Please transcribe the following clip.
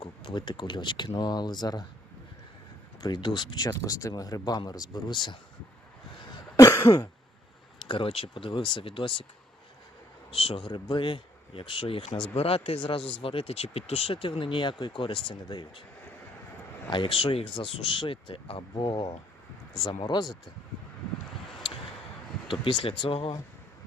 Купити кульочки. Ну, але зараз прийду спочатку з тими грибами, розберуся. Коротше, подивився відосик, що гриби, якщо їх назбирати і зразу зварити чи підтушити, вони ніякої користі не дають. А якщо їх засушити або заморозити, то після цього.